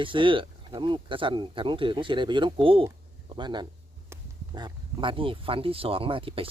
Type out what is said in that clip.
ซื้อน้ำกระสันขันมึงถือมึงเสียได้ไปอยู่น้ำกูประมาณนั้น นะครับบัดนี้ฝันที่สองมาที่ไป